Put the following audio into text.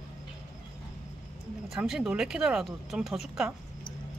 내가 잠시 놀래키더라도 좀 더 줄까?